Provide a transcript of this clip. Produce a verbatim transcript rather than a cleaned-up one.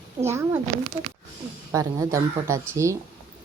பாருங்கள், தம் போட்டாச்சு.